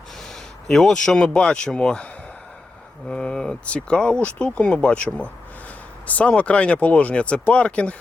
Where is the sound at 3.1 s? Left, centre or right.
Centre.